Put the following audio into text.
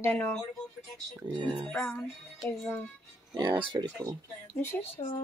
Don't know. Yeah. Brown. It's brown. Yeah, that's pretty cool. This is so.